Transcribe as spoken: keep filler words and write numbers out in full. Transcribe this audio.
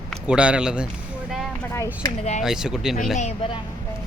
കൂടെ ആരുള്ളത്? കൂടെ നമ്മുടെ ഐഷുണ്ട്. ഐഷക്കുട്ടി ഉണ്ടല്ലേ? നെയ്ബറാണ്.